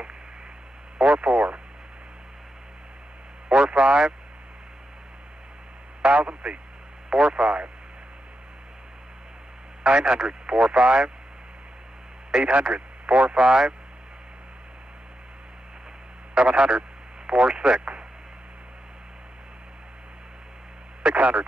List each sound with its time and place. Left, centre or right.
0.9 s radio: right
3.4 s vehicle: right
6.0 s a man's voice: right
7.1 s speech: right
9.8 s speech: right
12.3 s speech: right
12.5 s speech: right
13.3 s speech: right
16.3 s speech: right
21.0 s speech: right